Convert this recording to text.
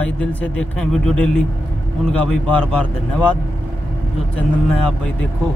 भाई दिल से देखें वीडियो डेली, उनका भाई बार बार धन्यवाद। जो चैनल ने आप भाई देखो।